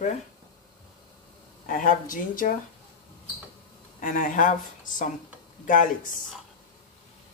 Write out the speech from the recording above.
I have ginger and I have some garlics.